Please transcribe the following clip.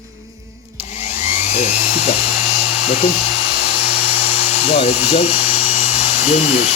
Evet, süper. Bakın, gayet güzel dönmüyor.